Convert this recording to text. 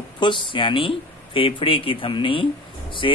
फुफ्फुस यानी फेफड़े की धमनी से।